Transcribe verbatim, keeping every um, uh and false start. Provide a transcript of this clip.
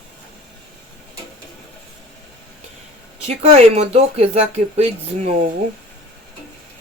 Чекаємо, доки закипить знову.